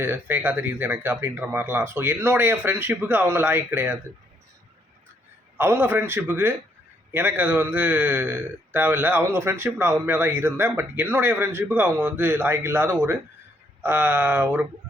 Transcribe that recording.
ஃபேக்காக தெரியுது எனக்கு அப்படின்ற மாதிரிலாம். ஸோ என்னுடைய ஃப்ரெண்ட்ஷிப்புக்கு அவங்க லாயக்கு கிடையாது. அவங்க ஃப்ரெண்ட்ஷிப்புக்கு எனக்கு அது வந்து தேவையில்லை. அவங்க ஃப்ரெண்ட்ஷிப் நான் உண்மையாக தான் இருந்தேன். பட் என்னுடைய ஃப்ரெண்ட்ஷிப்புக்கு அவங்க வந்து லாயக்கு இல்லாத ஒரு.